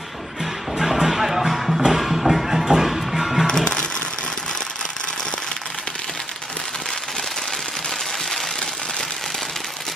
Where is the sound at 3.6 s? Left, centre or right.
Left.